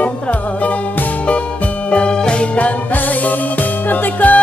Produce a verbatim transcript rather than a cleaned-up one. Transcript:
Encontrado. Cantei, cantei, cantei.